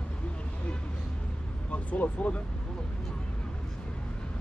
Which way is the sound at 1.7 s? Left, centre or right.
Left.